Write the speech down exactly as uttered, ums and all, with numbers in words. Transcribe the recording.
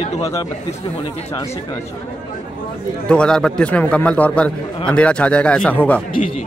दो हज़ार बत्तीस में होने के चांस है कराची। दो हज़ार बत्तीस में मुकम्मल तौर पर अंधेरा छा जाएगा, ऐसा होगा? जी जी।